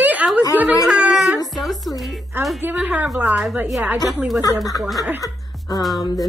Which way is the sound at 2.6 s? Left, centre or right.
Right.